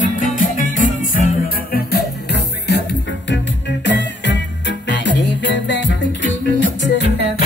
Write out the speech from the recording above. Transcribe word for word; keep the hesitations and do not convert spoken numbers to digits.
I gave her back the key to heaven.